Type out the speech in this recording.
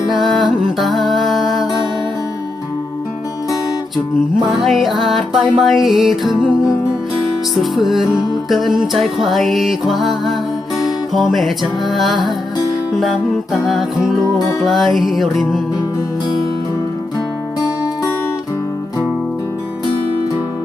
น้ำตา จุดหมายอาจไปไม่ถึง สุดฝืนเกินใจไขว่คว้า พ่อแม่จ้า น้ำตาของลูกไหลริน